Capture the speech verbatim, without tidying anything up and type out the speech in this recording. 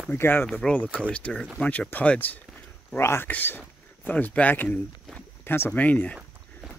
We got out of the roller coaster, a bunch of puds, rocks. I thought it was back in Pennsylvania.